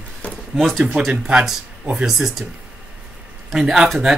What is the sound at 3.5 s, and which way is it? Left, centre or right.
Speech, centre.